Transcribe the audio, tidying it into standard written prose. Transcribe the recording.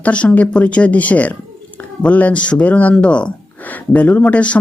তার সঙ্গে পরিচয় দিশের। বললেন, সুবীরানন্দ বেলুড় মঠের।